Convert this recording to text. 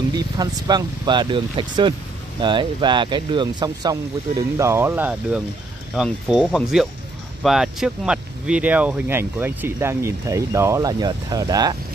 Đi Phan Xi Păng và đường Thạch Sơn. Đấy, và cái đường song song với tôi đứng đó là đường Hoàng phố Hoàng Diệu. Và trước mặt video hình ảnh của anh chị đang nhìn thấy đó là nhà thờ đá.